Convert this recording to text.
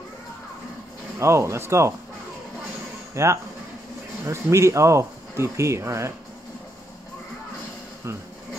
Oh, let's go. Yeah. There's media. Oh, DP. Alright.